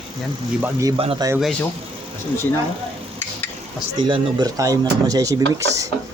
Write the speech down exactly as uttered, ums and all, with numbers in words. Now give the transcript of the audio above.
Yan, giba-giba na tayo guys oh. Alas onse na oh. Pastilan overtime na naman sa I C B Mix.